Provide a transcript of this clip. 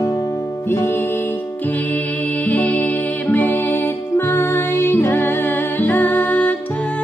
Ich geh mit meiner Laterne.